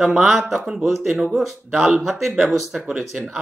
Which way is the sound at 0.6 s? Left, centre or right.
Right.